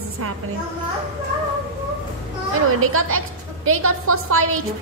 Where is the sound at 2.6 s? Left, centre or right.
Right.